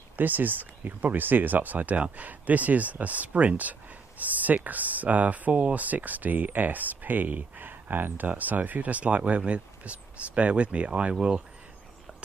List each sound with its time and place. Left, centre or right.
0.1 s speech: right
8.3 s speech: right